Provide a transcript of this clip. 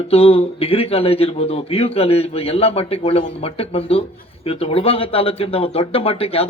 ಇವತ್ತು degree college ಇರ್ಬೋದು, PU college ಇರ್ಬೋದು, ಎಲ್ಲ ಮಟ್ಟಕ್ಕೆ ಒಳ್ಳೆ ಒಂದು ಮಟ್ಟಕ್ಕೆ ಬಂದು ಇವತ್ತು ಮುಳಬಾಗಿಲು ತಾಲೂಕಿಂದ ಒಂದು ದೊಡ್ಡ ಮಟ್ಟಕ್ಕೆ ಯಾವ್ದು.